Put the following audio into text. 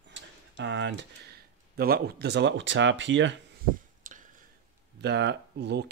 And there's a little tab here that